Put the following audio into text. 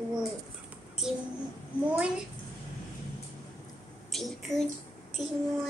Dua timun, tiga timun.